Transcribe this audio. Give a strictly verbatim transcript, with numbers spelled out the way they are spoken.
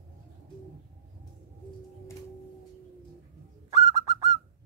(no speech)